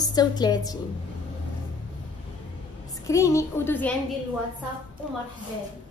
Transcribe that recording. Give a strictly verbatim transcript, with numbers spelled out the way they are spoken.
ستة وثلاثين. سكريني ودوزي عندي الواتساب ومرحبا.